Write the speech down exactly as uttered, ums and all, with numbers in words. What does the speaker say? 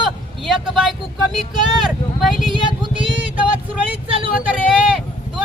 एक बायको कमी कर. पहिली एक होती तेव्हा सुरळीत चालू होत रे. दोन.